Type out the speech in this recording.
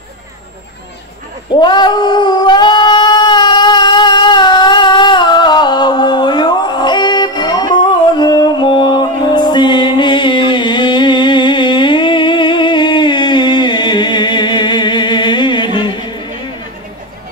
Wallahu yuhibbul muhsinin.